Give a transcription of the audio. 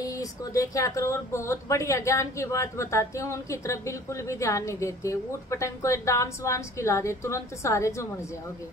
इसको देखा करो और बहुत बढ़िया ज्ञान की बात बताती हूँ, उनकी तरफ बिल्कुल भी ध्यान नहीं देते। ऊट पटंग कोई डांस वांस खिला दे, तुरंत सारे झूमण जाओगे।